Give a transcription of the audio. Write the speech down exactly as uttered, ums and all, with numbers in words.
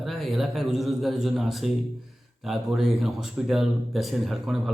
তারা এলাকায় রুজি রোজগারের জন্য আসে। তারপরে এখানে হসপিটাল, পেশেন্ট ঝাড়খণ্ডে ভালো।